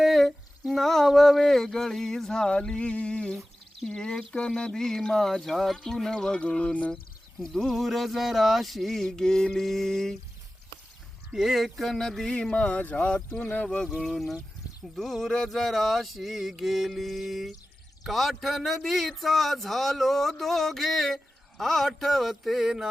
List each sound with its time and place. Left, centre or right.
0.0 s humming: centre
0.7 s speech: centre; by 6.9 s left
6.9 s speech: centre
11.3 s speech: centre
12.3 s speech: left
14.0 s speech: centre